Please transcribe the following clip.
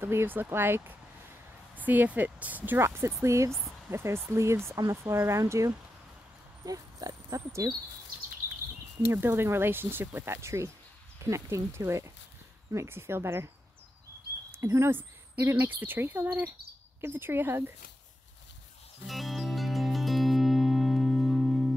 The leaves look like. See if it drops its leaves, if there's leaves on the floor around you. Yeah, that'll do. And you're building a relationship with that tree, connecting to it. It makes you feel better. And who knows, maybe it makes the tree feel better. Give the tree a hug.